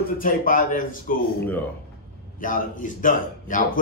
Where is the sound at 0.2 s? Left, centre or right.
Left.